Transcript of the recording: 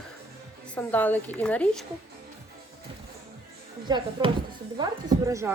Сандалики і на річку. Дівчата, просто собівартість вражає.